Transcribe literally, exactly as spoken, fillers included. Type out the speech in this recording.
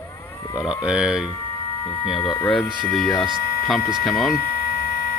Put that up there. You've now got revs, so the uh, pump has come on.